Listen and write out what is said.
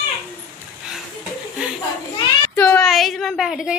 तो गाइस मैं बैठ गई।